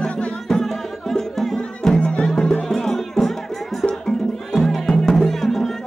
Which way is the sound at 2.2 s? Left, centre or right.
Centre.